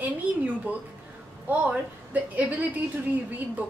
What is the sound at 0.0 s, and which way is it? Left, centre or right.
A woman's voice, centre.